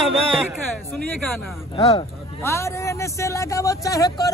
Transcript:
ठीक है, सुनिए गाना। हाँ। अरे ने से लगावो चाहे।